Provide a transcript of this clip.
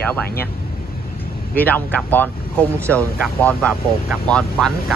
Chào bạn nha. Ghi đông carbon, khung sườn carbon và phuộc carbon, bánh.